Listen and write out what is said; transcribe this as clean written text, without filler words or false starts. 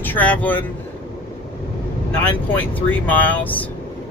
Traveling 9.3 miles.